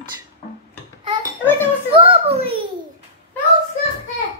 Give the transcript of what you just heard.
It was bubbly.